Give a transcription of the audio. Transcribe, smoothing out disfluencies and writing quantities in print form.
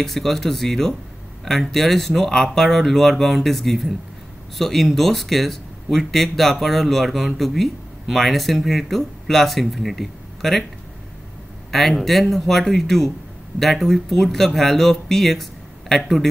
X equals to 0 and there is no upper or lower bound is given. So in those case we take the upper or lower bound to be minus infinity to plus infinity, correct? And then what we do, that we put the value of px at two